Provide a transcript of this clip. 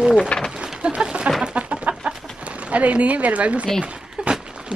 Ada ininya biar bagus nih.